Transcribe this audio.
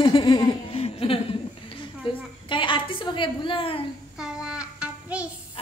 Terus kayak artis apa kayak Bulan? Kalau artis.